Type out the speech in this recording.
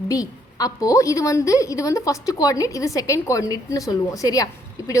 அப்போது இது வந்து ஃபஸ்ட்டு கோஆர்டினேட், இது செகண்ட் கோஆர்டினேட்னு சொல்லுவோம், சரியா? இப்படி.